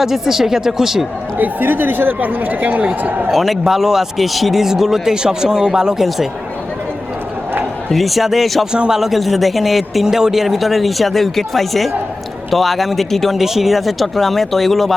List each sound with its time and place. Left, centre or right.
0.0 s speech: centre
1.4 s speech: right
3.3 s speech: centre
6.0 s a man's voice: centre
7.9 s a man's voice: centre
13.3 s a man's voice: centre